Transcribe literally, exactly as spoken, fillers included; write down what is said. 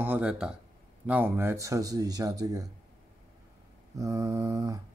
后再打。那我们来测试一下这个，嗯。